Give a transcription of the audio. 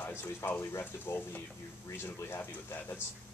So he's probably reputable, and you're reasonably happy with that. That's